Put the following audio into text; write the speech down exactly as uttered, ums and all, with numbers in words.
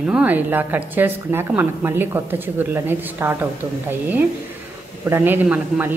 ఇలా కట్ చేసుకున్నాక మనకు మళ్ళీ కొత్త చిగుర్లు అనేది స్టార్ట్ అవుతుంటాయి. ఇప్పుడు అనేది మనకు మళ్ళీ.